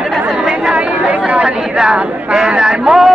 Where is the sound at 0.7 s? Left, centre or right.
Right.